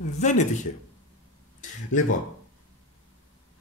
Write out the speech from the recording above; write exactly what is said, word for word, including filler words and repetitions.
Δεν είναι τυχαίο. Λοιπόν,